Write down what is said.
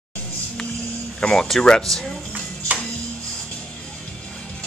Come on, 2 reps.